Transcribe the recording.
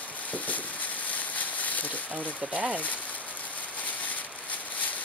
Get it out of the bag.